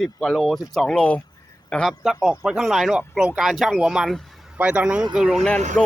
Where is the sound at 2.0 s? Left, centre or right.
Centre.